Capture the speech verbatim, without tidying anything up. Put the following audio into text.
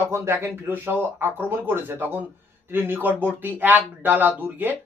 যখন দেখেন ফিরোজ শাহ আক্রমণ করেছে, তখন তিনি নিকটবর্তী এক ডালা দুর্গে।